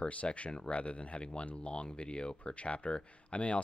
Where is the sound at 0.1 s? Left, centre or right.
Left.